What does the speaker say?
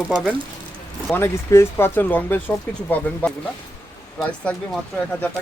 পাবেন, অনেক স্পেস পাচ্ছেন, লং বেড সব কিছু পাবেন। এগুলা প্রাইস থাকবে মাত্র 1000 টাকা।